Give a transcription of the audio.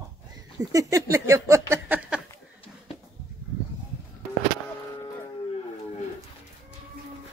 Le llevó la...